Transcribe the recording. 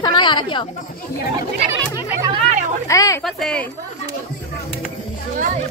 A Maiara aqui, ó. É, pode ser.